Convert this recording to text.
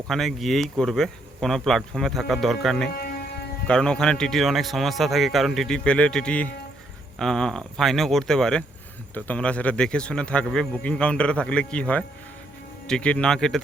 ওখানে গিয়েই করবে, কোনো প্ল্যাটফর্মে থাকার দরকার নেই, কারণ ওখানে টিটির অনেক সমস্যা থাকে, কারণ টিটি পেলে টিটি ফাইনও করতে পারে। তো তোমরা সেটা দেখে শুনে থাকবে। বুকিং কাউন্টারে থাকলে কি হয়, টিকিট না কেটে।